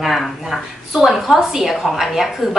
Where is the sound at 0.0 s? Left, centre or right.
Centre.